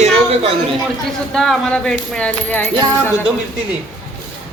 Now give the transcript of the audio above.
मूर्ती सुद्धा आम्हाला भेट मिळालेली आहे. या बुद्ध मूर्तीने.